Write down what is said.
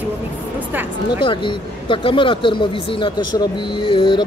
Siłownik w frustracji. No tak, i ta kamera termowizyjna też robi